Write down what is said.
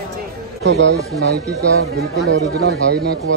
तो guys Nike का बिल्कुल original high neck वाला।